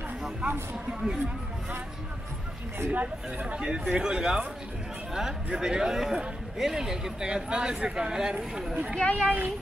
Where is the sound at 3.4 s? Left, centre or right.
Centre.